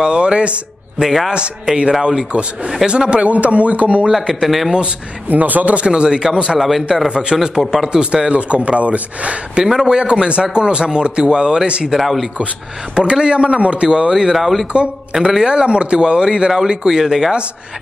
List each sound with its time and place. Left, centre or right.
0.0 s speech: right
0.9 s speech: centre
1.8 s speech: centre
3.3 s speech: right
4.1 s speech: centre
5.3 s speech: right
5.8 s a man's voice: right
8.0 s speech: right
9.8 s speech: right
12.0 s speech: centre
12.9 s speech: right
14.3 s speech: centre
15.2 s speech: right